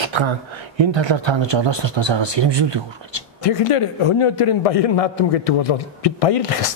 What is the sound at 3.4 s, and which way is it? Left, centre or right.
A man's voice, left.